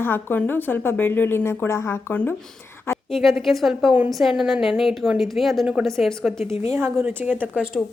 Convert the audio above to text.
ಹಾಕ್ಕೊಂಡು ಸ್ವಲ್ಪ ಬೆಳ್ಳುಳ್ಳಿನ ಕೂಡ ಹಾಕ್ಕೊಂಡು ಈಗ ಅದಕ್ಕೆ ಸ್ವಲ್ಪ ಹುಣಸೆ ಹಣ್ಣನ್ನು ನೆನೆ ಇಟ್ಕೊಂಡಿದ್ವಿ, ಅದನ್ನು ಕೂಡ ಸೇರಿಸ್ಕೊತಿದ್ದೀವಿ. ಹಾಗೂ ರುಚಿಗೆ ತಕ್ಕಷ್ಟು.